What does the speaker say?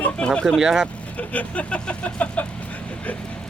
นะครับขึ้นมาแล้วครับ